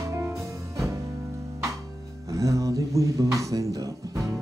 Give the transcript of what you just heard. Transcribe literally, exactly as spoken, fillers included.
And how did we both end up?